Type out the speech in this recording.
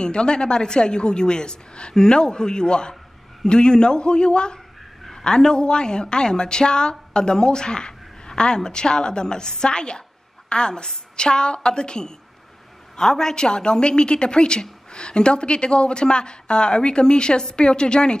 Don't let nobody tell you who you is. Know who you are. Do you know who you are? I know who I am. I am a child of the Most High. I am a child of the Messiah. I am a child of the King. All right, y'all. Don't make me get to preaching. And don't forget to go over to my Arika Misha Spiritual Journey.